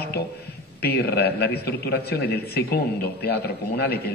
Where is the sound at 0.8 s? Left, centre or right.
Left.